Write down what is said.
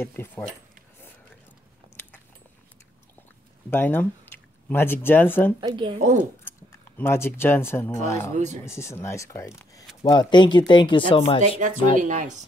It before. Bynum, Magic Johnson. Again. Oh. Magic Johnson. Wow. Boozer. This is a nice card. Wow. Thank you so much. That's really nice.